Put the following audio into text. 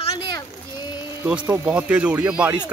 दोस्तों बहुत तेज हो रही है बारिश।